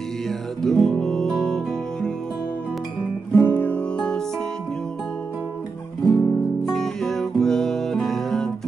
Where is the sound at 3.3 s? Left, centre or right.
Left.